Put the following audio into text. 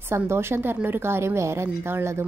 സന്തോഷം തരുന്നൊരു കാര്യം വേറെ എന്താ ഉള്ളത്?